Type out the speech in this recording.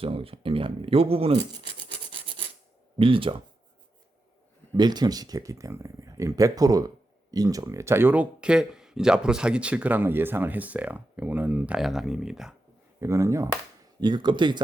좀 애매합니다. 이 부분은 밀리죠. melting을 시켰기 때문에 100% 인조입니다. 자, 요렇게 이제 앞으로 사기 칠 거라는 걸 예상을 했어요. 요거는 다이아가 아닙니다. 이거는요, 이거 껍데기.